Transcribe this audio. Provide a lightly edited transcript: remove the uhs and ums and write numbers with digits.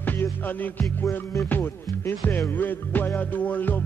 Face and he kick with me foot. He say, red boy, I don't love.